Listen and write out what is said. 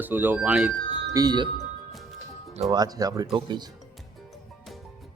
શું જો પાણી પી છે. જો આ છે આપણી ટોકી છે.